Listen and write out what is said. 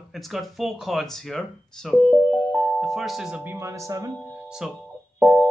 It's got four chords here. So the first is a B minor 7. So.